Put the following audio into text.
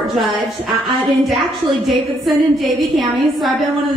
Judge, and actually Davidson and Davie County, so I've been one of